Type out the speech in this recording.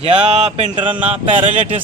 ह्या पेंटरांना पॅरालेटर्स.